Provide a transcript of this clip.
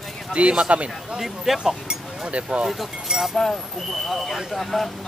Dimakamin? Di Depok. Oh, Depok. Itu apa kubur itu apa?